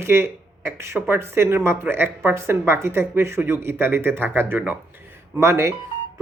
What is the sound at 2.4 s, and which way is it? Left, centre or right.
Speech, right.